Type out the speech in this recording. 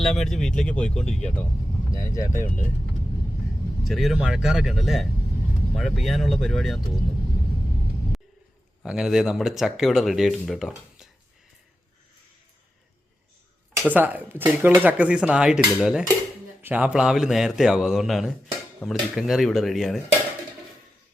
എല്ലാം മേടിച്ച് വീട്ടിലേക്ക് പോയിക്കൊണ്ടിരിക്കുക കേട്ടോ. ഞാനും ചേട്ടയുണ്ട്. ചെറിയൊരു മഴക്കാറൊക്കെ ഉണ്ടല്ലേ, മഴ പെയ്യാനുള്ള പരിപാടിയാന്ന് തോന്നുന്നു. അങ്ങനെ ദേ നമ്മുടെ ചക്ക ഇവിടെ റെഡി ആയിട്ടുണ്ട് കേട്ടോ. ഇപ്പോൾ ശരിക്കുള്ള ചക്ക സീസൺ ആയിട്ടില്ലല്ലോ അല്ലേ? പക്ഷെ ആ പ്ലാവിൽ നേരത്തെ ആവും. അതുകൊണ്ടാണ് നമ്മുടെ ചിക്കൻ കറി ഇവിടെ റെഡിയാണ്.